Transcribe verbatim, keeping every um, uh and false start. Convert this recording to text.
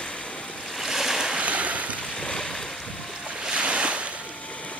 (no speech)